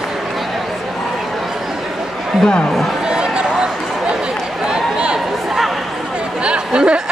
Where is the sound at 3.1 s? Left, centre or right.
Centre.